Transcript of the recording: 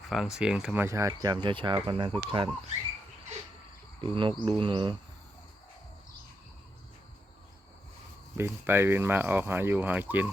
ฟังเสียงธรรมชาติยามเช้าๆกันนะทุกท่าน ดูนกดูหนู บินไปบินมาออกหาอยู่หากิน